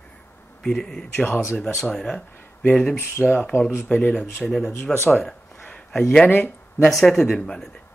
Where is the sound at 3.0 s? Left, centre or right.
Left.